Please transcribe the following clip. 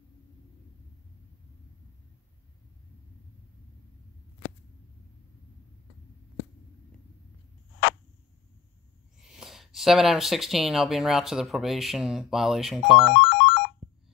7 out of 16, I'll be en route to the probation violation call.